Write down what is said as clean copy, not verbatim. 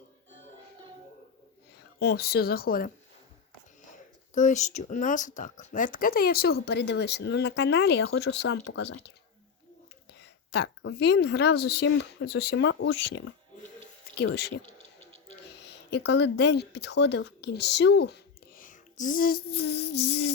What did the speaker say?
О, все, заходимо. То есть у нас так. Таке я всього передивився, але на каналі я хочу сам показати. Так, він грав з усіма учнями. Такі учні. І коли день підходив к кінцю.